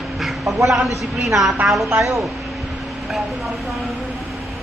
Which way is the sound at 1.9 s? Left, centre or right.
Centre.